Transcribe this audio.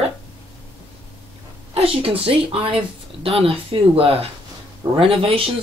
As you can see, I've done a few renovations.